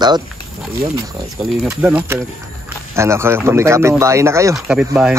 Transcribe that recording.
Out. Ayan, Kalingap Dan, no? Ano, may kapitbahay na kayo. Kapitbahay.